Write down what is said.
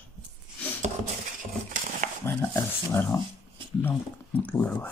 بغينا R صغيرة، donc نطلعو.